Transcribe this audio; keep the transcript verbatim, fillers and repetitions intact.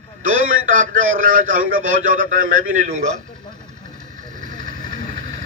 दो मिनट आपके और लेना चाहूंगा, बहुत ज्यादा टाइम मैं भी नहीं लूंगा।